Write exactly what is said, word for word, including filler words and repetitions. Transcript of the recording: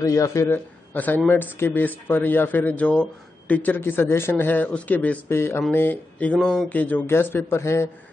या फिर असाइनमेंट्स के बेस पर या फिर जो टीचर की सजेशन है उसके बेस पे हमने इग्नू के जो गेस पेपर हैं।